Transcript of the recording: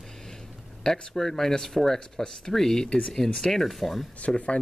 X squared minus 4x plus 3 is in standard form, so to find